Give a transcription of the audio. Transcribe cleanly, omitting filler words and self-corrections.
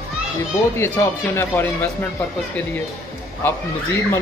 ये बहुत ही अच्छा ऑप्शन है for investment purpose के लिए। आप मज़ीद।